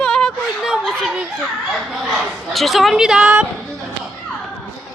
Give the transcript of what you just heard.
하고 있는 모습이 죄송합니다.